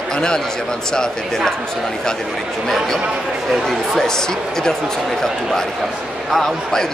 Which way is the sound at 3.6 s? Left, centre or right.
Centre.